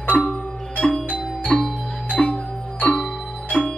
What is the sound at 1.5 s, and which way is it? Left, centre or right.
Music, centre.